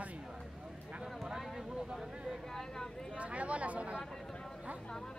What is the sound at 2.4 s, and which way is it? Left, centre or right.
Vehicle, centre.